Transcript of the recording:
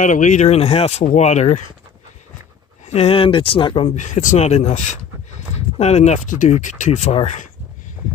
About a liter and a half of water, and it's not enough. Not enough to do too far.